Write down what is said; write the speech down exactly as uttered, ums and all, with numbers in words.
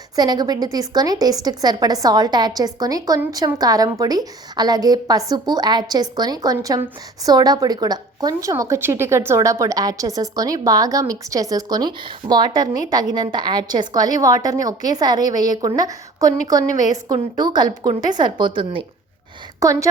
శనగపిండి తీసుకొని టేస్ట్కి సరిపడా సాల్ట్ యాడ్ చేసుకొని, కొంచెం కారం పొడి, అలాగే పసుపు యాడ్ చేసుకొని, కొంచెం సోడా పొడి కూడా, కొంచెం ఒక చిటికెడు సోడా పొడి యాడ్ చేసేసుకొని బాగా మిక్స్ చేసేసుకొని వాటర్ని తగినంత యాడ్ చేసుకోవాలి. వాటర్ని ఒకేసారి వేయకుండా కొన్ని కొన్ని వేసుకుంటూ కలుపుకుంటే సరిపోతుంది. కొంచెం.